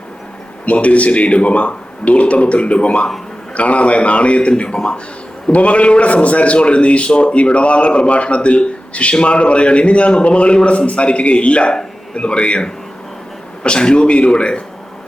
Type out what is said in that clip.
മുന്തിരിച്ചെടിയുടെ ഉപമ, ധൂർത്തപുത്രന്റെ ഉപമ, കാണാതായ നാണയത്തിന്റെ ഉപമ. ഉപമകളിലൂടെ സംസാരിച്ചുകൊണ്ടിരുന്ന ഈശോ ഈ വിടവാങ്ങൽ പ്രഭാഷണത്തിൽ ശിഷ്യന്മാരോട് പറയുകയാണ്, ഇനി ഞാൻ ഉപമകളിലൂടെ സംസാരിക്കുകയില്ല എന്ന് പറയുകയാണ്. പക്ഷെ അരൂപിയിലൂടെ.